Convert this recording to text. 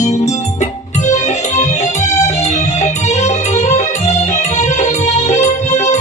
(no speech)